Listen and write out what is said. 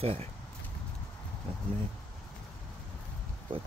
Fact. You know what I mean? But